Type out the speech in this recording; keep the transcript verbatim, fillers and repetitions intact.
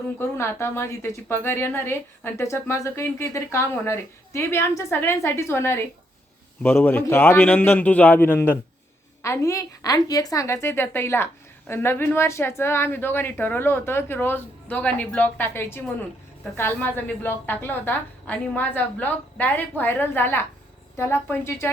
करून करून आता माझी त्याची पगार येणार आहे आणि त्याच्यात माझं काही ना काहीतरी काम होणार आहे, ते बी आमच्या सगळ्यांसाठीच होणार आहे. बरोबर आहे. तर मग हे काम अभिनंदन तुझं, अभिनंदन. आणि आणखी एक सांगायचं आहे त्या ताईला, नवीन वर्षाचं आम्ही दोघांनी ठरवलं होतं की रोज दोघांनी ब्लॉग टाकायची म्हणून. तर काल माझा मी ब्लॉग टाकला होता आणि माझा blog direct viral झाला. त्याला पंचेचाळीस.